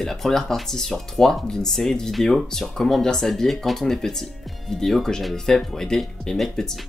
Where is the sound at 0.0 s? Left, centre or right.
Centre.